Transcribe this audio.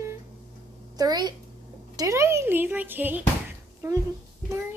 Three. Did I leave my cake?